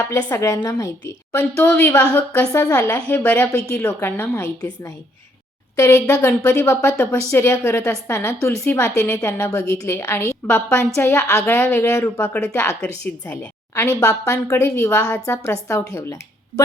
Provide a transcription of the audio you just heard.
आपल्या सगळ्यांना माहिती, पण तो विवाह कसा झाला हे बऱ्यापैकी लोकांना माहितीच नाही. तर एकदा गणपती बाप्पा तपश्चर्या करत असताना तुलसी मातेने त्यांना बघितले आणि बाप्पांच्या या आगळ्या वेगळ्या रूपाकडे त्या आकर्षित झाल्या आणि बाप्पांकडे विवाहाचा प्रस्ताव ठेवला.